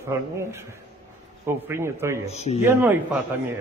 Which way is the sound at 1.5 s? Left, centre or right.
Centre.